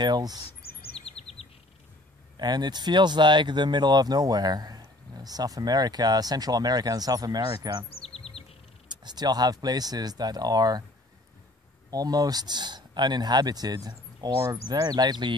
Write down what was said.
Hills. And it feels like the middle of nowhere. South America, Central America and South America still have places that are almost uninhabited or very lightly.